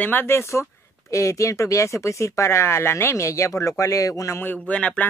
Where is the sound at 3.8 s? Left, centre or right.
Left.